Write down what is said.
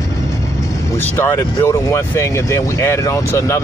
We started building one thing and then we added on to another.